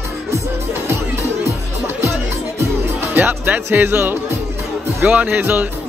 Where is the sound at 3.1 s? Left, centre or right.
Right.